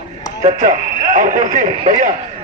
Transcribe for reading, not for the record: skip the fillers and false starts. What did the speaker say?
चचा अब कुर्सी भैया।